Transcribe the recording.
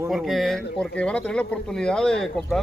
Porque van a tener la oportunidad de comprar.